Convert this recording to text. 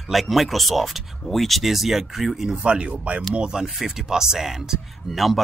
Like Microsoft, which this year grew in value by more than 50%. Number